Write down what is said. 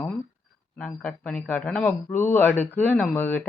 நான் கட் பண்ணி காட்டுறேன். நம்ம ப்ளூ அடுக்கு நம்மக்கிட்ட.